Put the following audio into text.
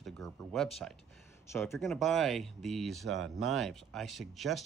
The Gerber website. So if you're going to buy these knives, I suggest